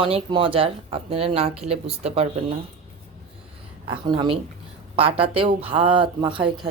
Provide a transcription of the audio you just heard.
অনেক মজার, আপনারা না খেলে বুঝতে পারবেন না। এখন আমি পাটাতেও ভাত মাখাই।